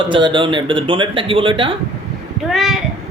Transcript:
আচ্ছা, donate, donate না কি বলো এটা? ডোনার।